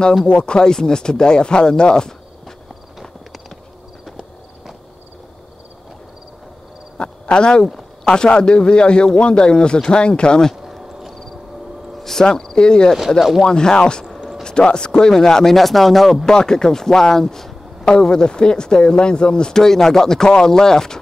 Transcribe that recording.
No more craziness today. I've had enough. I know I tried to do a video here one day when there was a train coming. Some idiot at that one house starts screaming at me, and that's now another bucket comes flying over the fence there and lands on the street, and I got in the car and left.